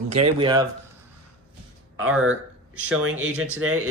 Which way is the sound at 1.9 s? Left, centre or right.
Right.